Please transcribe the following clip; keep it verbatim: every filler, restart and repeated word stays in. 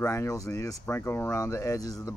Granules, and you just sprinkle them around the edges of the